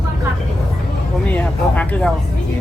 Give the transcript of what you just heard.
บ่มีครับอกหักคือเรา